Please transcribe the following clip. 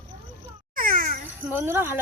বন্ধুরা ভালো।